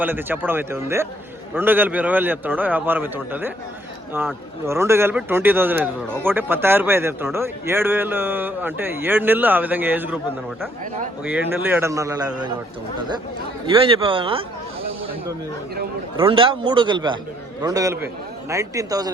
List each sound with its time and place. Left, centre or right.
0.0 s a man's voice: centre
11.2 s speech: centre
13.7 s speech: centre
16.1 s speech: centre